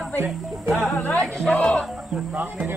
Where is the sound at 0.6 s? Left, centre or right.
Centre.